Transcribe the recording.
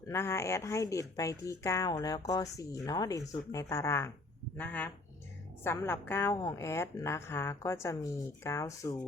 นะคะแอดให้เด่นไปที่ 9 แล้วก็ 4 เนาะเด่นสุดในตารางนะคะ สำหรับ 9 ของแอดนะคะก็จะมี 90